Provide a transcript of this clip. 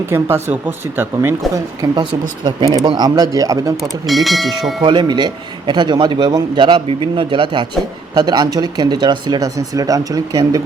ক্যাম্পাসে উপস্থিত থাকবো, মেইন ক্যাম্পাসে উপস্থিত থাকবেন এবং আমরা যে আবেদনপত্রটি লিখেছি সকলে মিলে এটা জমা দিব। এবং যারা বিভিন্ন জেলাতে আছি তাদের আঞ্চলিক কেন্দ্রে, যারা সিলেট আছেন সিলেট আঞ্চলিক কেন্দ্রে।